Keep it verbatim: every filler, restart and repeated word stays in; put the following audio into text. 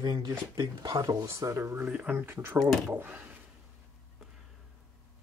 Just big puddles that are really uncontrollable.